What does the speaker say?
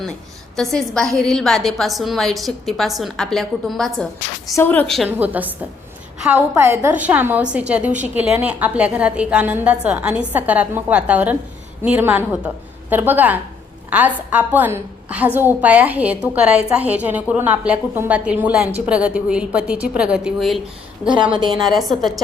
नाही. तसेच बाहेरील बाधेपासून, वाईट शक्तीपासून आपल्या कुटुंबाचं संरक्षण होत असतं. हा उपाय दर अमावस्येच्या दिवशी केल्याने आपल्या घरात एक आनंदाचं आणि सकारात्मक वातावरण निर्माण होतं. तर बघा, आज आपण हा जो उपाय आहे तो करायचा आहे, जेणेकरून आपल्या कुटुंबातील मुलांची प्रगती होईल, पतीची प्रगती होईल, घरामध्ये येणाऱ्या सततच्या.